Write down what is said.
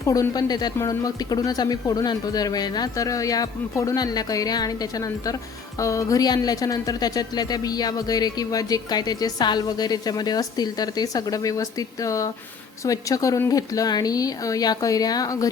फोडून पण देतात, म्हणून मग तिकडूनच आम्ही फोडून आणतो दरवेळेला. तर या फोडून आणल्या कैऱ्या आणि त्याच्यानंतर घरी आणल्याच्या नंतर त्याच्यातल्या त्या बिया वगैरे किंवा जे काय त्याचे साल वगैरे त्याच्यामध्ये असतील तर ते सगळं व्यवस्थित स्वच्छ करून घेतलं आणि या कैऱ्या घरी.